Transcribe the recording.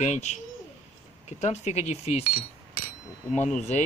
Quente, que tanto fica difícil o manuseio.